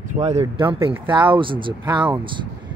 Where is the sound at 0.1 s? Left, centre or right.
Right.